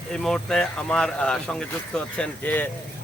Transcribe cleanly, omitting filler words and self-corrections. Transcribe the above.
এই মুহূর্তে আমার সঙ্গে যুক্ত হচ্ছেন যে